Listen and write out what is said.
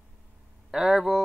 Ervo